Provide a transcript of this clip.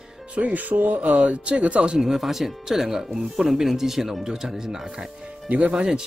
所以说，这个造型你会发现，这两个我们不能变成机器人的，我们就暂时先拿开。你会发现。